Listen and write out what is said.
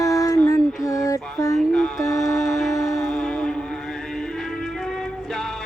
นั้นเถิดฟังกาย